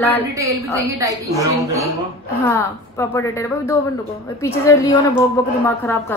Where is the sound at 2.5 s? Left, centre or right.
Centre.